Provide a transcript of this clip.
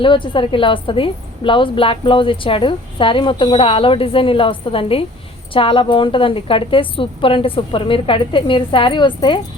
వచ్చేసరికి ఇలా వస్తుంది. Blouse black blouse ఇచ్చాడు. శారీ మొత్తం కూడా all over design ఇలా వస్తుందండి. చాలా బాగుంటుందండి. కడితే సూపర్ అంటే సూపర్. మీరు కడితే, మీరు శారీ వస్తే.